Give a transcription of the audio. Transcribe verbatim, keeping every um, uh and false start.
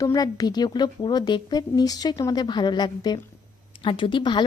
তোমরা ভিডিওগুলো পুরো দেখবে, নিশ্চয়ই তোমাদের ভালো লাগবে। আর যদি ভালো